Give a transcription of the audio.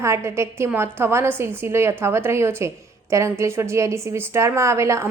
Heart એટેકથી મોત થવાનો સિલસિલો યથાવત રહ્યો છે. ત્યારે અંકલેશ્વર જીઆઈડીસી વિસ્તારમાં આવેલા.